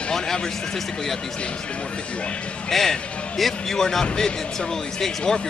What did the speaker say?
On average, statistically at these things, the more fit you are. And if you are not fit in several of these things, or if you're